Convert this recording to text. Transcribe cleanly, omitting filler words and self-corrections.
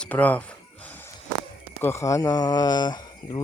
Справ. Кохана.